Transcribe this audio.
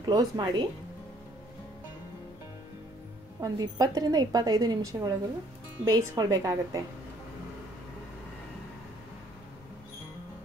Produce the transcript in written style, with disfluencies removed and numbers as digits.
Close ಮಾಡಿ ಒಂದು 20ರಿಂದ 25 ನಿಮಿಷಗಳವರೆಗೂ ಬೇಯಿಸ್ಕೊಳ್ಬೇಕಾಗತ್ತೆ.